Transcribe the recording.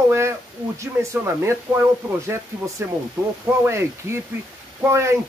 É o dimensionamento, qual é o projeto que você montou, qual é a equipe, qual é a